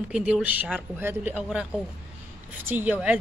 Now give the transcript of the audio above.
ممكن نديروا للشعر، وهادو اللي أوراقه فتية وعاد.